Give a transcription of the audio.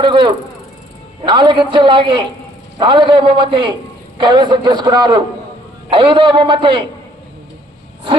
అడుగు 4 ఇంచులు లాగి నాలుగో బహుమతి కైవసం చేసుకున్నారు. ఐదో బహుమతి. శ్రీ.